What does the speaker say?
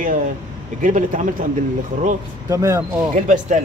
الجلبه اللي اتعملت عند الخراط. تمام. الجلبه ستانلس.